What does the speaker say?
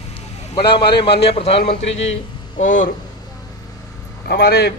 बड़ा हमारे माननीय प्रधानमंत्री जी और हमारे।